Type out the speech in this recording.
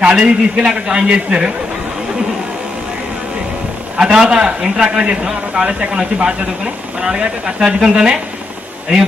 కాలేజీకి తీసుకెళ్ళి అక్కడ జాయిన్ చేస్తారు. ఆ తర్వాత ఇంటర్ అక్కడ చేస్తున్నాం. అక్కడ కాలేజ్ సెకండ్ వచ్చి బాగా చదువుకుని మా నాన్నగారి కష్టార్జితంతోనే అది.